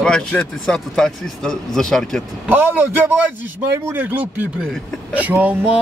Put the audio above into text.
24 sata taksista za šarketu. Alo, gde voziš, majmune glupi bre? Čo?